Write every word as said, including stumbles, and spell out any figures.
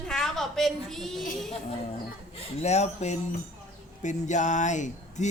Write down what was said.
หาว่าเป็นผี เออแล้วเป็น เป็นยายที่